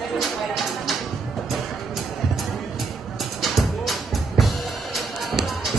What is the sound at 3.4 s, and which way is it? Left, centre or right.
Music, centre.